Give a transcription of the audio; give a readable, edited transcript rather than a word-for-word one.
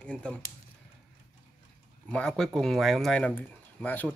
Yên tâm. Mã cuối cùng ngày hôm nay là mã số.